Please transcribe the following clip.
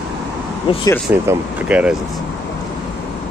Ну, хер с ней там, какая разница.